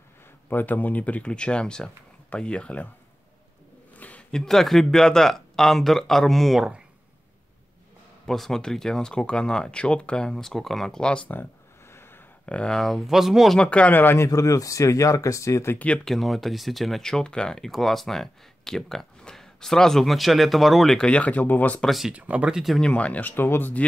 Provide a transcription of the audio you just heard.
Поэтому не переключаемся. Поехали. Итак, ребята, Under Armour. Посмотрите, насколько она четкая, насколько она классная. Возможно, камера не передает все яркости этой кепки, но это действительно четкая и классная кепка. Сразу в начале этого ролика я хотел бы вас спросить. Обратите внимание, что вот здесь